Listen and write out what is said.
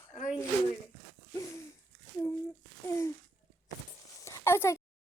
Aynen öyle. Evet.